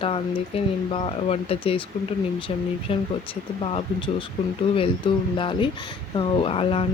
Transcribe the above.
అందుకే నేను వంట చేసుకుంటూ నిమిషం నిమిషానికి వచ్చి అయితే బాబుని చూసుకుంటూ వెళ్తూ ఉండాలి. అలా.